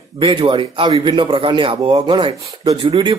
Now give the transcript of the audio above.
ભેજવાળી, આ વિભિન્ન પ્રકારની આબોહવા ગણાય. તો જુદી જુદી.